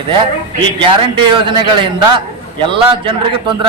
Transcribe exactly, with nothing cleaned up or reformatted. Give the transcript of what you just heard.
ಇದೆ. ಈ ಗ್ಯಾರಂಟಿ ಯೋಜನೆಗಳಿಂದ ಎಲ್ಲ ಜನರಿಗೆ ತೊಂದರೆ.